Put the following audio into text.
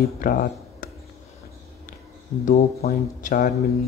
प्राप्त 2.4